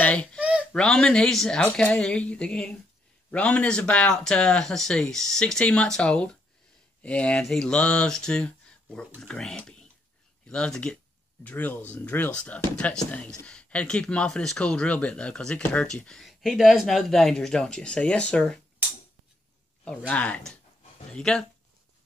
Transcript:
Okay. Roman, he's okay. There you go. Roman is about, let's see, 16 months old, and he loves to work with Grampy. He loves to get drills and drill stuff and touch things. Had to keep him off of this cool drill bit, though, because it could hurt you. He does know the dangers, don't you? Say, yes, sir. All right. There you go.